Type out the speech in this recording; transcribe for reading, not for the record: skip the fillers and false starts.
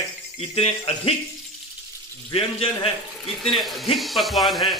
इतने अधिक व्यंजन हैं, इतने अधिक पकवान हैं।